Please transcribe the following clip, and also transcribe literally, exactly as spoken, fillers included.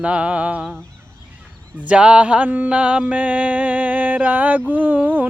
না। জাহান্নামের আগুন।